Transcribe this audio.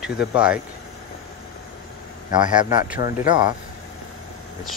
To the bike. Now I have not turned it off. It's